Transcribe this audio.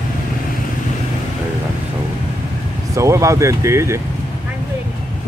Đây là sấu. Sấu bao tiền ký chị? 20.